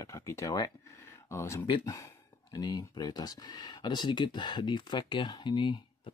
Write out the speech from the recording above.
Kaki cewek sempit. Ini prioritas. Ada sedikit defect ya ini.